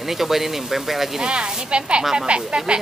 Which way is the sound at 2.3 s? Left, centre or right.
Right.